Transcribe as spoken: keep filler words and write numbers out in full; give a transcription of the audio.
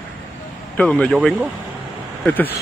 De donde yo vengo. Este es.